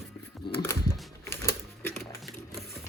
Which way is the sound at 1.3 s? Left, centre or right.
Centre.